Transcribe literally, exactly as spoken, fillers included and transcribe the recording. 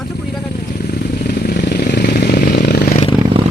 মাত্র কুড়ি টাকা নিয়েছে।